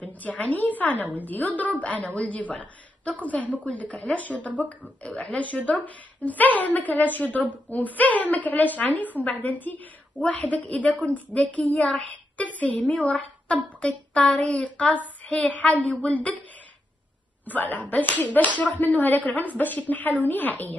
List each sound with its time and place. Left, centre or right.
0.0 s a woman's voice: left
5.0 s a woman's voice: left
17.5 s a woman's voice: left